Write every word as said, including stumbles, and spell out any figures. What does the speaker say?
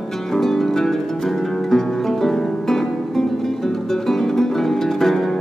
(no speech)